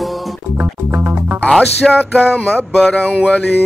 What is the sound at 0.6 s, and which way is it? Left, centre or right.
Music, right.